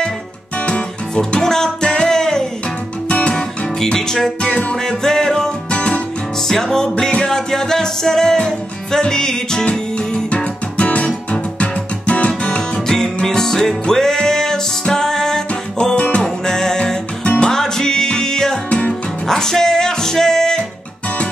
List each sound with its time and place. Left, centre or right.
0.7 s guitar: left
1.4 s music: centre
3.1 s music: left
3.8 s music: centre
4.5 s music: left
4.8 s music: centre
5.7 s music: left
6.4 s music: centre
9.7 s music: left
12.8 s music: centre
18.7 s music: left
19.2 s music: centre